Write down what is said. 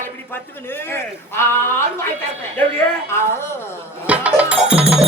இப்படி பத்துக்குன்னு ஆள் வாய் திறப்பேன். எப்படி? ஆ.